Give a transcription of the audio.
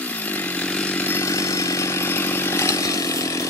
(no speech)